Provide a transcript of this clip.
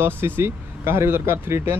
10 cc, କାହାର ବି ଦରକାର 310।